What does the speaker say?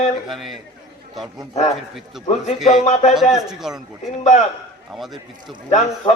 এখানে তর্পণ করছেন, পিতৃপুরুষকে সন্তুষ্টিকরণ করছেন। আমাদের পিতৃপুরুষ।